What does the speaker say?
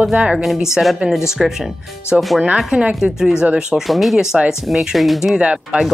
Of that are going to be set up in the description. So if we're not connected through these other social media sites, make sure you do that by